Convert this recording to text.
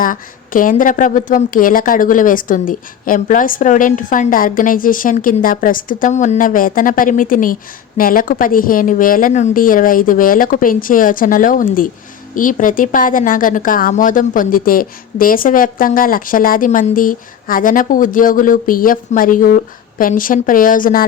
కేంద్ర ప్రభుత్వం కీలక అడుగులు వేస్తుంది. Employees provident fund organisation కింద ప్రస్తుతం ఉన్న వేతన పరిమితిని నెలకు 15,000 నుండి 25,000కు పెంచే యోచనలో ఉంది. ఈ ప్రతిపాదన గనుక ఆమోదం పొందితే దేశవ్యాప్తంగా లక్షలాది మంది అదనపు ఉద్యోగులు పీఎఫ్ మరియు పెన్షన్ ప్రయోజనాల.